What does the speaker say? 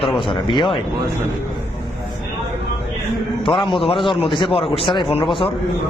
17 বছরে বিয়ে হয়? তোমার আম্মু তোমার জন্ম দিছে, বড় করছে না 15 বছর?